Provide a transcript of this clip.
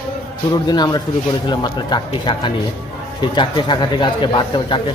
শুরুর দিনে আমরা শুরু করেছিলাম মাত্র 4টি শাখা নিয়ে। সেই 4টে শাখা থেকে আজকে বাড়তে 4টে।